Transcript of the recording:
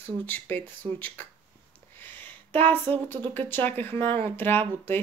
Случи пета случка. Тази събота, докато чаках мама от работа и